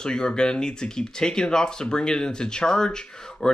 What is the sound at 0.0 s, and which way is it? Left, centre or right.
Speech, centre.